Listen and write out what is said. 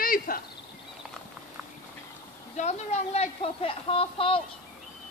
Super. He's on the wrong leg, Poppet. Half halt.